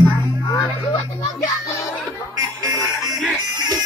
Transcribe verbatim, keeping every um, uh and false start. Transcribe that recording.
Boleh gua tenaga.